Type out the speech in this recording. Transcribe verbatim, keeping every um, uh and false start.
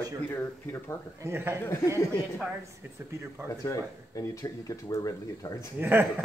Like Peter Peter Parker. And, and, and leotards. It's the Peter Parker That's right. spider. And you, you get to wear red leotards. Yeah.